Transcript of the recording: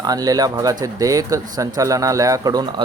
आणलेल्या भागाचे देयक संचालनालयाकडून.